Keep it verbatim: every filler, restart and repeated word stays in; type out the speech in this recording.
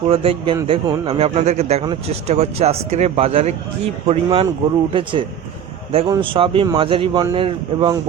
পুরো দেখবেন। দেখুন, আমি আপনাদেরকে দেখানোর চেষ্টা করছি আজকের বাজারে কি পরিমাণ গরু উঠেছে। দেখুন, সবই মাঝারি বর্ণের এবং।